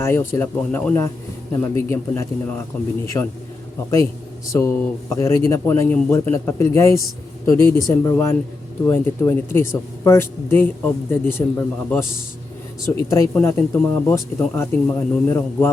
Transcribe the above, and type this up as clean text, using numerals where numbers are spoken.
Tayo. Sila po ang nauna na mabigyan po natin ng mga combination. Okay, so paki-ready na po ng inyong ballpen at papel, guys. Today, December 1, 2023. So first day of the December, mga boss. So itry po natin ito, mga boss, itong ating mga numero.